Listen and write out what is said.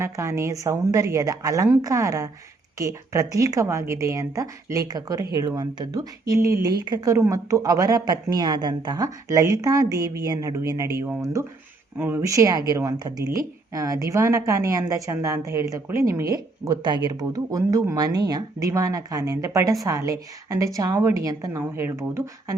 ಖಾನೆ ಸೌಂದರ್ಯದ ಅಲಂಕಾರಕ್ಕೆ ಪ್ರತೀಕವಾಗಿದೆ ಅಂತ ಲೇಖಕರು ಹೇಳುವಂಥದ್ದು. ಇಲ್ಲಿ ಲೇಖಕರು ಮತ್ತು ಅವರ ಪತ್ನಿಯಾದಂತಹ ಲಲಿತಾದೇವಿಯ ನಡುವೆ ನಡೆಯುವ ಒಂದು ವಿಷಯ ಆಗಿರುವಂಥದ್ದು. ಇಲ್ಲಿ ದಿವಾನಖಾನೆ ಅಂದ ಚಂದ ಅಂತ ಹೇಳಿದ ಕೂಡಲೇ ನಿಮಗೆ ಗೊತ್ತಾಗಿರ್ಬೋದು. ಒಂದು ಮನೆಯ ದಿವಾನಖಾನೆ ಅಂದರೆ ಪಡಸಾಲೆ, ಅಂದರೆ ಚಾವಡಿ ಅಂತ ನಾವು ಹೇಳ್ಬೋದು.